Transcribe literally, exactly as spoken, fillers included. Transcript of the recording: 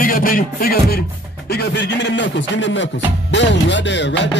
Here you go, Petey. Here you go, Petey. Here you go, Petey. Give me them knuckles. Give me them knuckles. Boom, right there, right there.